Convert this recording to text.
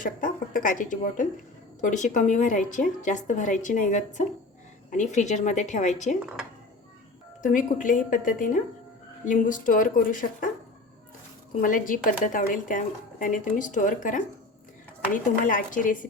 शकता. फक्त काचेची बॉटल थोडीशी कमी भरायची आहे, जास्त भरायची नाही गच्च, आणि फ्रीजरमध्ये ठेवायची आहे. तुम्ही कुठल्याही पद्धतीनं लिंबू स्टोअर करू शकता. तुम्हाला जी पद्धत आवडेल त्याने तुम्ही स्टोअर करा. आणि तुम्हाला आजची रेसिपी.